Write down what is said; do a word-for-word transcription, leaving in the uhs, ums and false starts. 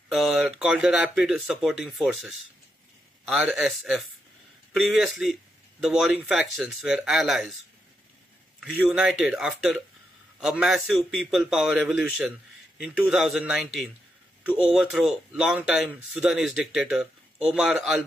uh, called the Rapid Supporting Forces, R S F. Previously, the warring factions were allies who united after a massive people power revolution in two thousand nineteen to overthrow longtime Sudanese dictator Omar al.